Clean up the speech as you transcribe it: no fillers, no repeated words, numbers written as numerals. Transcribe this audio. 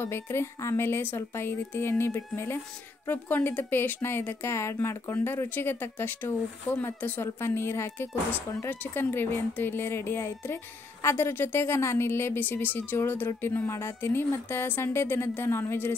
ಬೇಕ್ರಿ. ಆಮೇಲೆ ಸ್ವಲ್ಪ ಈ ರೀತಿ ಎಣ್ಣೆ ಬಿಟ್ಟ ಮೇಲೆ ರುಬ್ಕೊಂಡಿದ್ದ ಪೇಸ್ಟ್ನ ಇದಕ್ಕೆ ಆ್ಯಡ್ ಮಾಡ್ಕೊಂಡು ರುಚಿಗೆ ತಕ್ಕಷ್ಟು ಉಪ್ಪು ಮತ್ತು ಸ್ವಲ್ಪ ನೀರು ಹಾಕಿ ಕುದಿಸ್ಕೊಂಡ್ರೆ ಚಿಕನ್ ಗ್ರೇವಿ ಅಂತೂ ಇಲ್ಲೇ ರೆಡಿ ಆಯ್ತು ರೀ. ಅದರ ಜೊತೆಗೆ ನಾನಿಲ್ಲೇ ಬಿಸಿ ಬಿಸಿ ಜೋಳದ ರೊಟ್ಟಿನೂ ಮಾಡತ್ತೀನಿ. ಮತ್ತು ಸಂಡೇ ದಿನದ ನಾನ್ ವೆಜ್.